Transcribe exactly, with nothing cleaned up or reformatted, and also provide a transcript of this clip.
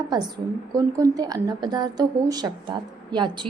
पासून कोणकोणते अन्नपदार्थ होऊ शकतात याची.